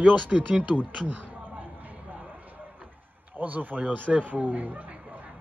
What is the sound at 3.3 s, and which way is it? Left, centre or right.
A man's voice, right.